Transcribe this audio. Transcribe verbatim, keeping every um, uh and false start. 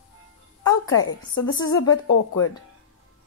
Okay, so this is a bit awkward.